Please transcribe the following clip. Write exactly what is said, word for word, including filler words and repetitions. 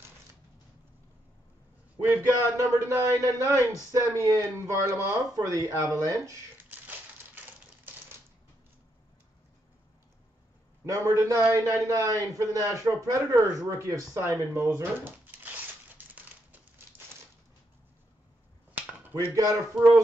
We've got number to nine ninety-nine, Semyon Varlamov for the Avalanche. Number to nine ninety-nine for the Nashville Predators, rookie of Simon Moser. We've got a Frozen.